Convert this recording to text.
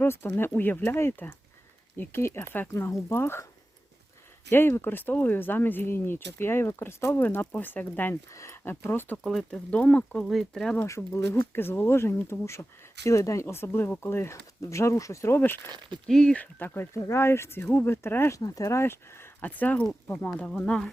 Просто не уявляєте, який ефект на губах. Я її використовую замість гігієнічок. Я її використовую на повсякдень. Просто коли ти вдома, коли треба, щоб були губки зволожені, тому що цілий день, особливо коли в жару щось робиш, потієш, так витираєш ці губи, треш, натираєш. А ця помада, вона.